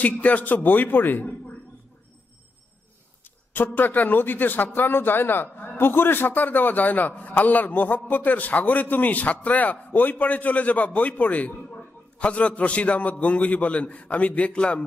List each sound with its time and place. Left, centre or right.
0.0 s a man's voice: left
3.5 s a man's voice: left